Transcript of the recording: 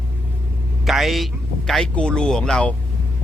ไกด์กูรูของเรา